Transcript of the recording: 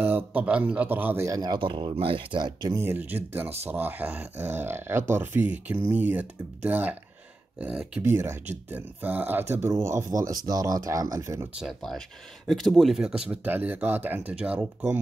طبعا العطر هذا يعني عطر ما يحتاج، جميل جدا الصراحة، عطر فيه كمية إبداع كبيرة جدا، فأعتبره أفضل إصدارات عام 2019. اكتبوا لي في قسم التعليقات عن تجاربكم.